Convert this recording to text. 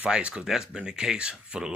Fights, because that's been the case for the